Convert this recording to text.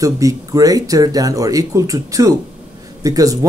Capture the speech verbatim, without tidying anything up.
to be greater than or equal to two, because